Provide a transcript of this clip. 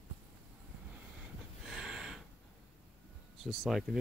Just like it